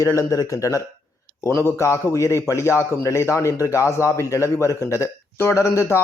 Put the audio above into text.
உயிரிழந்திருக்கின்றனர். உணவுக்காக உயிரை பலியாக்கும் நிலைதான் இன்று காசாவில் நிலவி வருகின்றது. தொடர்ந்து.